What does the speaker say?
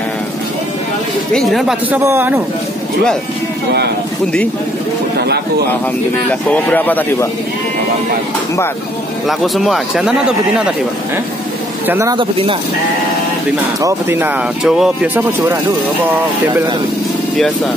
Ini jenengan pados apa anu? Jual? Wah, Pundi? Udah laku. Alhamdulillah. Bawa berapa tadi, Pak? Bawa 4. 4. Laku semua. Jantan atau betina tadi, Pak? Eh? Jantan atau betina? Betina. Oh, betina. Jawa biasa apa Jawa Randu? Apa gembel ngoten? Biasa.